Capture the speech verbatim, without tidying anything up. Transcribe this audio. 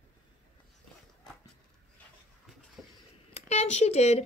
And she did.